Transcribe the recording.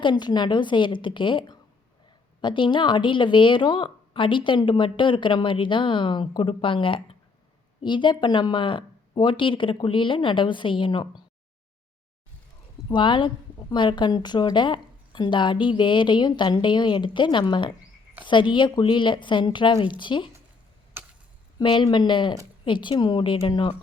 கன்று நடவு செய்கிறதுக்கு பார்த்திங்கன்னா அடியில் வேரும் அடித்தண்டு மட்டும் இருக்கிற மாதிரி தான் கொடுப்பாங்க. இதை இப்போ நம்ம ஓட்டியிருக்கிற குழியில் நடவு செய்யணும். வாழை மரக்கன்றோட அந்த அடி வேரையும் தண்டையும் எடுத்து நம்ம சரியாக குழியில் சென்டராக வச்சு மேல் மண்ணை வச்சு மூடிடணும்.